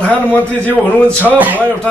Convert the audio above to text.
प्रधानमन्त्रीज्यू हुनुहुन्छ, म एउटा।